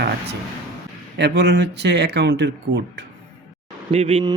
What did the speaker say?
আছে। এরপরে হচ্ছে অ্যাকাউন্টের কোড। বিভিন্ন।